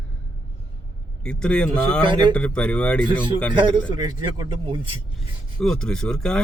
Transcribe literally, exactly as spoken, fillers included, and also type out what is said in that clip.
ഇത്രയും നാണം കെട്ടൊരു പരിപാടി ഇതിനു മുമ്പ് കണ്ടിട്ടില്ല. സുരേഷ് ജിയെ കൊണ്ട് മൂഞ്ചി. ഓ, തൃശ്ശൂർക്കാർ.